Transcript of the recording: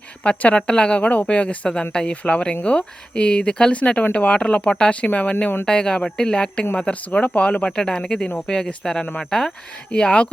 పచ్చ రొట్టెలాగా కూడా ఉపయోగిస్తుందంట ఈ ఫ్లవరింగ్. ఇది కలిసినటువంటి వాటర్లో పొటాషియం అవన్నీ ఉంటాయి కాబట్టి లాక్టింగ్ మదర్స్ కూడా పాలు పట్టడానికి దీన్ని ఉపయోగిస్తారనమాట. ఈ ఆకు.